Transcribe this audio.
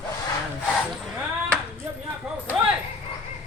เงียบเงียบเขาเฮ้ย